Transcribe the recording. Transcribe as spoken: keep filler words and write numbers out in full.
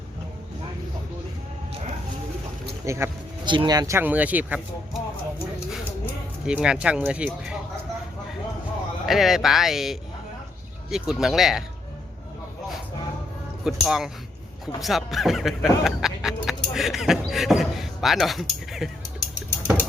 นี่ครับทีมงานช่างมืออาชีพครับ ทีมงานช่างมืออาชีพ อันนี้อะไรป๋าไอ้ ที่ขุดเหมืองแร่ ขุดทองขุมทรัพย์ ป๋าหนอง